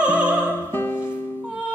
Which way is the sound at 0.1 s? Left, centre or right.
Centre.